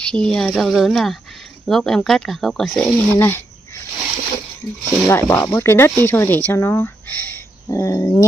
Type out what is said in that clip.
Khi rau dớn là gốc em cắt cả gốc cả rễ như thế này, chỉ loại bỏ bớt cái đất đi thôi để cho nó nhẹ.